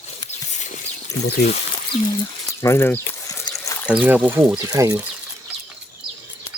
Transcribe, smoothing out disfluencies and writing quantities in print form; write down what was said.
บ่ถือ นี่ น้อยหนึงแต่เหงือบ่ฟูที่ไข่อยู่